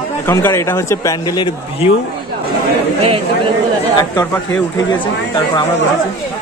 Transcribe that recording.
এখনকার এটা হচ্ছে প্যান্ডেলের ভিউ। একতরফা খেয়ে উঠে গিয়েছে, তারপর আমরা বসেছি।